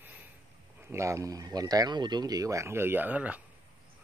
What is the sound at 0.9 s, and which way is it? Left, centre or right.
Speech, right.